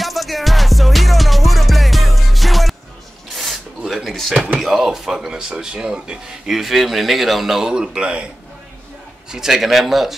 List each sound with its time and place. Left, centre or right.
0.0 s music: centre
3.3 s filing: centre
4.6 s speech: centre
6.5 s a man's voice: centre
9.3 s a man's voice: centre